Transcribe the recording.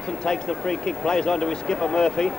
Takes the free kick, plays onto his skipper Murphy.